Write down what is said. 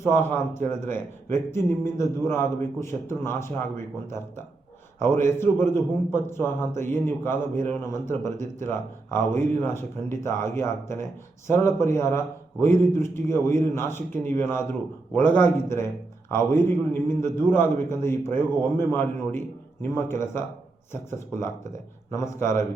ಸ್ವಾಹ ಅಂತ ಹೇಳಿದ್ರೆ ವ್ಯಕ್ತಿ ನಿಮ್ಮಿಂದ ದೂರ ಆಗಬೇಕು, ಶತ್ರು ನಾಶ ಆಗಬೇಕು ಅಂತ ಅರ್ಥ. ಅವರ ಹೆಸರು ಬರೆದು ಹುಂ ಪಟ್ ಸ್ವಾಹ ಅಂತ ಏನು ನೀವು ಕಾಲಭೈರವನ ಮಂತ್ರ ಬರೆದಿರ್ತೀರ, ಆ ವೈರಿ ನಾಶ ಖಂಡಿತ ಆಗೇ ಆಗ್ತಾನೆ. ಸರಳ ಪರಿಹಾರ. ವೈರಿ ದೃಷ್ಟಿಗೆ, ವೈರಿ ನಾಶಕ್ಕೆ ನೀವೇನಾದರೂ ಒಳಗಾಗಿದ್ದರೆ ಆ ವೈರಿಗಳು ನಿಮ್ಮಿಂದ ದೂರ ಆಗಬೇಕಂದ್ರೆ ಈ ಪ್ರಯೋಗ ಒಮ್ಮೆ ಮಾಡಿ ನೋಡಿ, ನಿಮ್ಮ ಕೆಲಸ ಸಕ್ಸಸ್ಫುಲ್ ಆಗ್ತದೆ. ನಮಸ್ಕಾರ.